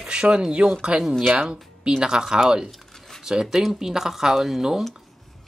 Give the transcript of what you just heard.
Yung kanyang pinaka-cowl. So, ito yung pinaka-cowl nung